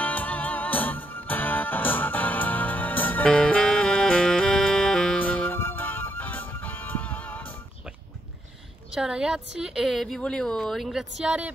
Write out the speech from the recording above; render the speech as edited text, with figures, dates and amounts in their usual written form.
Ciao ragazzi, e vi volevo ringraziare.